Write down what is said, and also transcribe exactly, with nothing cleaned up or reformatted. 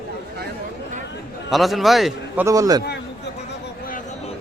ভালো আছেন ভাই? কত বললেন?